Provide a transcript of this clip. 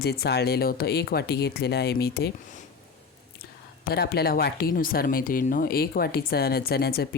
जे चाळलेलं होतं, एक वाटी घेतलेलं आहे मी इथे. तर आपल्याला वाटीनुसार मैत्रिणींनो, एक वाटी चण्याचं पीठ.